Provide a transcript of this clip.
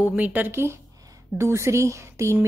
Metre की, दूसरी 3।